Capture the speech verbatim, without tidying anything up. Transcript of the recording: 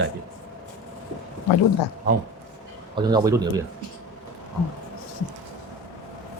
ไหนพี่ วัยรุ่นค่ะ เอา เอายังเอาไปรุ่นเหนือพี่